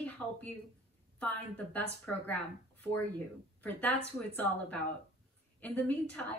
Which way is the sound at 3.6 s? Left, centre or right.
Centre.